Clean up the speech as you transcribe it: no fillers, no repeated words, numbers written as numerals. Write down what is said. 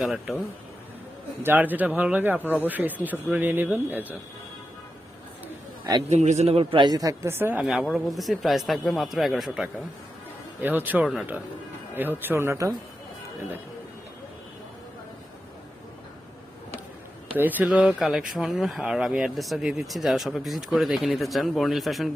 কালারটাও। যার যেটা ভালো লাগে আপনারা অবশ্যই স্ক্রিনশটগুলো নিয়ে নেবেন। এটা একদম রিজনেবল প্রাইসে থাকতেছে। আমি আবারও বলতেছি, প্রাইস থাকবে মাত্র 1100 টাকা। এ হচ্ছে ওড়নাটা, এ হচ্ছে ওড়নাটা, দেখেন। তো এই ছিল কালেকশন। আর আমি অ্যাড্রেসটা দিয়ে দিচ্ছি, যারা শপে ভিজিট করে দেখে নিতে চান, বর্ণিল ফ্যাশন।